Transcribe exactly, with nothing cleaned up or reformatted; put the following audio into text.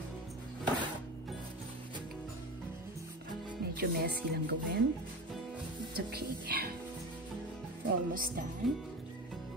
Medyo messy lang gawin. It's okay. We're almost done.